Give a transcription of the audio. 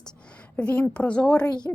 Він прозорий.